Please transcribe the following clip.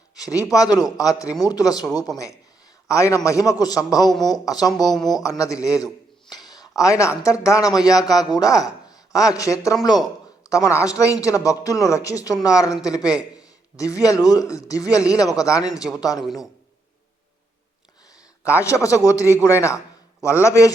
శ్రీపాదులు ఆ త్రిమూర్తుల స్వరూపమే. ఆయన మహిమకు సంభవము అసంభవము అన్నది లేదు. ఆయన అంతర్ధానమయ్యాక కూడా ఆ క్షేత్రంలో తమను ఆశ్రయించిన భక్తులను రక్షిస్తున్నారని తెలిపే దివ్యలీల ఒకదానిని చెబుతాను విను. కాశ్యపస గోత్రీకుడైన వల్లభేషు.